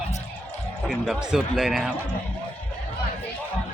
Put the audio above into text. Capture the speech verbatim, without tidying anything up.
ขึ้นแบบสุดเลยนะครับ